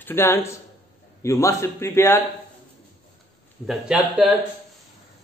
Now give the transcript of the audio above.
Students, you must prepare the chapter.